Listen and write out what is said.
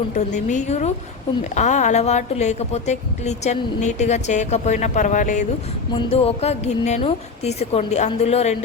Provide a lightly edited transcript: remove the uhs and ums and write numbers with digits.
ఉంటుంది. మీరు ఆ అలవాటు లేకపోతే కిచెన్ నీట్గా చేయకపోయినా పర్వాలేదు. ముందు ఒక గిన్నెను తీసుకోండి. అందులో 2.